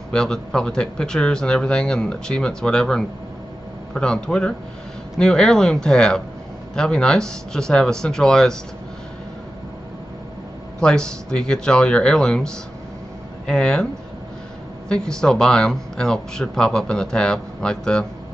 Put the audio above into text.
Be able to probably take pictures and everything and achievements, whatever, and put it on Twitter. New heirloom tab. That'll be nice. Just have a centralized place that you get all your heirlooms. And I think you still buy them, and it should pop up in the tab, like the